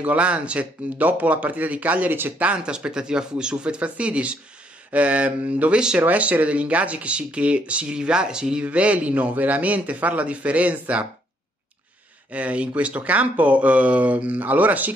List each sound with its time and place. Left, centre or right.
0.0 s speech: right
5.9 s speech: right
8.6 s speech: right
12.3 s speech: right